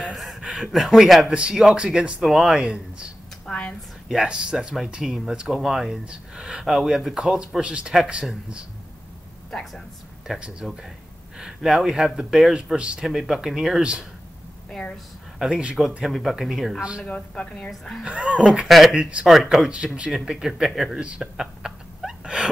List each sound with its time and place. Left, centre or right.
0.1 s speech: centre
2.2 s speech: centre
3.4 s a sound: centre
4.1 s speech: centre
9.5 s speech: centre
10.4 s speech: centre
13.0 s speech: centre
14.7 s a woman's voice: centre
15.3 s speech: centre
17.3 s a woman's voice: centre
18.0 s speech: centre
18.9 s speech: centre
19.2 s speech: centre
21.2 s a sound: centre